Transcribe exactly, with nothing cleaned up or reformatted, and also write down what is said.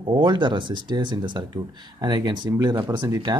All the resistors in the circuit, and I can simply represent it.